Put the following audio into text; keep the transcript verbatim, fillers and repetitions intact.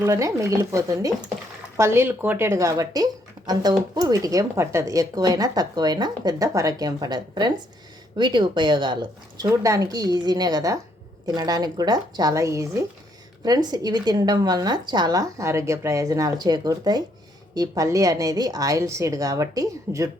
లోనే మిగిలిపోతుంది. పల్లీలు కోటెడ్ కాబట్టి అంత ఉప్పు వీటికి ఏం పట్టదు, ఎక్కువైనా తక్కువైనా పెద్ద ఫరకేం పడదు. ఫ్రెండ్స్, వీటి ఉపయోగాలు చూడ్డానికి ఈజీనే కదా, తినడానికి కూడా చాలా ఈజీ. ఫ్రెండ్స్, ఇవి తినడం వలన చాలా ఆరోగ్య ప్రయోజనాలు చేకూరుతాయి. ఈ పల్లి అనేది ఆయిల్ సీడ్ కాబట్టి జుట్టు.